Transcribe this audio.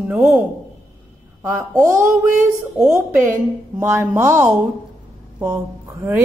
No, I always open my mouth for